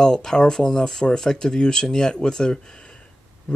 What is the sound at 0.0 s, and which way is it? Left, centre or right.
Speech, centre.